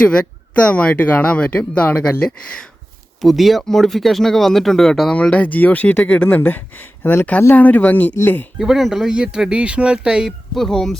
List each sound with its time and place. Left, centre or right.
0.0 s speech: centre
3.2 s speech: centre
5.1 s speech: left
8.5 s speech: centre
10.5 s speech: centre